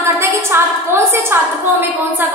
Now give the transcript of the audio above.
करता है कि छात्र कौन से छात्र को हमें कौन सा।